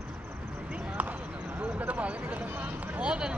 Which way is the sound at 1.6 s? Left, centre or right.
Right.